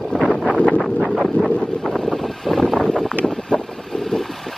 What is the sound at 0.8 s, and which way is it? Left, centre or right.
Wind noise, centre.